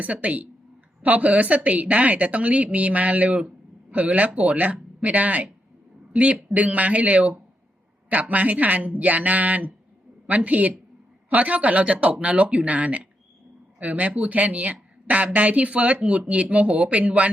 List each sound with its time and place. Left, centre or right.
0.0 s speech: right